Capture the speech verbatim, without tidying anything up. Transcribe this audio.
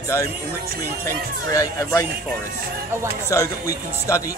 Dome in which we intend to create a rainforest Oh, so that we can study.